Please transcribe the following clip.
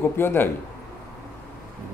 Copió a nadie.